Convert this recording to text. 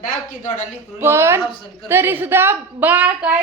डावकी दोडा लेकरू पण हौसन करते. तरी सुद्धा बाळ काय.